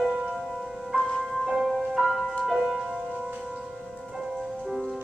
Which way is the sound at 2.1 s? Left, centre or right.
Centre.